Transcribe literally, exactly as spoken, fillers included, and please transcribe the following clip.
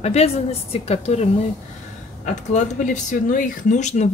Обязанности, которые мы откладывали все, но их нужно.